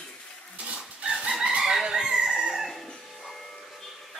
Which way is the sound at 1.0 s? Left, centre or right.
Right.